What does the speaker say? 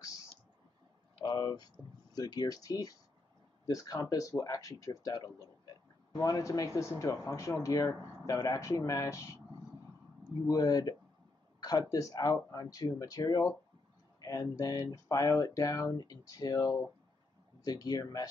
Of the gear's teeth, this compass will actually drift out a little bit. If you wanted to make this into a functional gear that would actually mesh, you would cut this out onto material and then file it down until the gear